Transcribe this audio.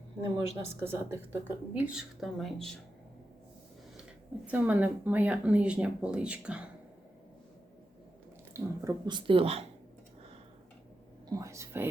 Не можна сказати, хто більше, хто менше. Це в мене моя нижня поличка. Пропустила. Ось.